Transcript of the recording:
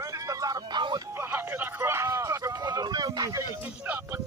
Just a lot of power, but how can I cry? Try to warn the little nigga, he stop.